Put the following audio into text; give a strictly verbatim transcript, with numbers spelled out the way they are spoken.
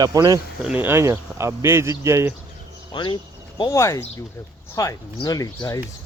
આપણે અને અહીંયા આ બે જગ્યાએ પાણી પવાઈ ગયું છે ફાઇનલી ગાઈઝ.